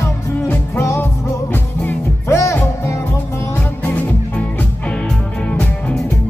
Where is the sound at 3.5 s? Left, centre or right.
Left.